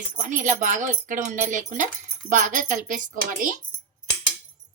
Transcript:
వేసుకొని ఇలా బాగా ఎక్కడ ఉండలేకుండా బాగా కలిపేసుకోవాలి.